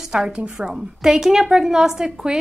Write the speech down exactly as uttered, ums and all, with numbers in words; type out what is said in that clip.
Starting from. Taking a prognostic quiz.